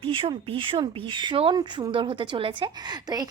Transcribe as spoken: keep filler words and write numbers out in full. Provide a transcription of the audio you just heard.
ভীষণ ভীষণ ভীষণ সুন্দর হতে চলেছে। তো।